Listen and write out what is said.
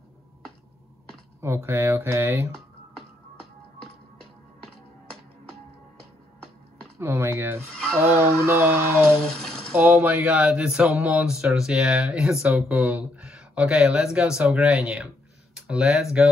Okay, okay. Oh my god. Oh no. Oh my god, it's so monsters, yeah, it's so cool. Okay, let's go so Granny. Let's go.